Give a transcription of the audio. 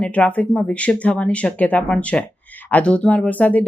અને ટ્રાફિકમાં વિક્ષેપ થવાની શક્યતા પણ છે. આ ધોધમાર વરસાદે.